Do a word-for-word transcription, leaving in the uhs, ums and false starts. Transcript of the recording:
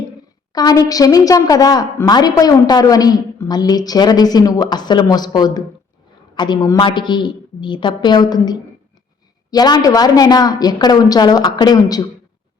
కానీ క్షమించాం కదా, మారిపోయి ఉంటారు అని మళ్ళీ చేరదీసి నువ్వు అస్సలు మోసపోవద్దు. అది ముమ్మాటికి నీ తప్పే అవుతుంది. ఎలాంటి వారినైనా ఎక్కడ ఉంచాలో అక్కడే ఉంచు.